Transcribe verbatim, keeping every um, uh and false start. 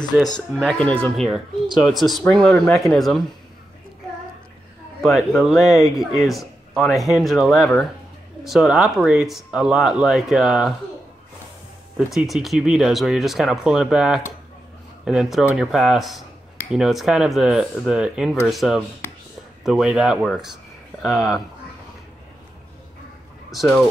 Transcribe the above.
This mechanism here. So it's a spring-loaded mechanism, but the leg is on a hinge and a lever. So it operates a lot like uh, the T T Q B does, where you're just kind of pulling it back and then throwing your pass. You know, it's kind of the, the inverse of the way that works. Uh, so.